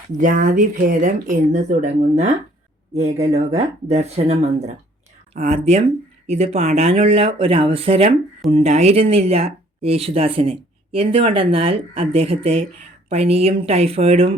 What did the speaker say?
ജാതിഭേദം എന്ന് തുടങ്ങുന്ന ഏകലോക ദർശന മന്ത്രം. ആദ്യം ഇത് പാടാനുള്ള ഒരവസരം ഉണ്ടായിരുന്നില്ല യേശുദാസിന്. എന്തുകൊണ്ടെന്നാൽ അദ്ദേഹത്തെ പനിയും ടൈഫോയിഡും.